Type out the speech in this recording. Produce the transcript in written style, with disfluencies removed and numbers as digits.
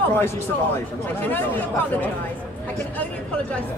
Surprised you survived. I can only apologise. I can only apologise.